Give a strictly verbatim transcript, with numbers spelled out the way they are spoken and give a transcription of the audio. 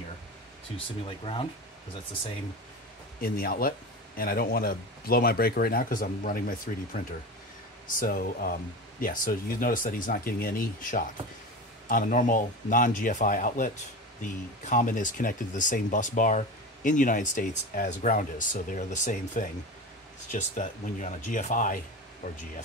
Here to simulate ground, because that's the same in the outlet. And I don't want to blow my breaker right now because I'm running my three D printer. So, um, yeah, so you notice that he's not getting any shock. On a normal non-G F I outlet, the common is connected to the same bus bar in the United States as ground is, so they're the same thing. It's just that when you're on a G F I or G F